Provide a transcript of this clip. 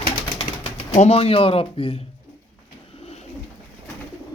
Aman ya Rabbi.